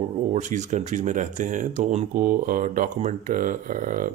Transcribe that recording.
Overseas countries में रहते हैं, तो उनको डॉक्यूमेंट।